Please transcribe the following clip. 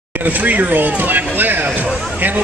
Got a 3-year-old black lab. Handled.